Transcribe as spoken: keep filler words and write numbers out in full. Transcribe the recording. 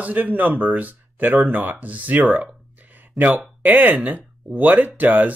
Positive numbers that are not zero. Now, n, what it does